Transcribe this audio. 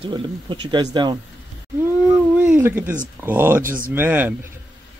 Do it. Let me put you guys down. Ooh-wee, look at this gorgeous man.